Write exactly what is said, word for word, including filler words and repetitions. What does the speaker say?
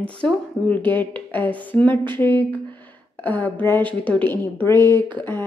So we will get a symmetric uh, brush without any break.